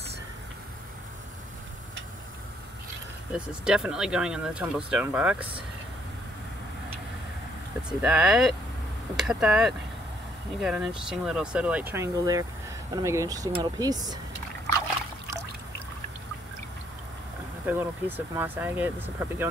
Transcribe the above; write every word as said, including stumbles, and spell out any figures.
This is definitely going in the tumblestone box. Let's see that. Cut that. You got an interesting little sodalite triangle there. That'll make an interesting little piece. Another little piece of moss agate. This will probably go